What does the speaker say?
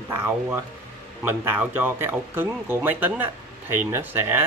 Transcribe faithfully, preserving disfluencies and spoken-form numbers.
Tạo mình tạo cho cái ổ cứng của máy tính á, thì nó sẽ.